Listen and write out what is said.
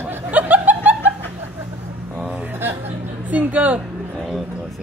Singer.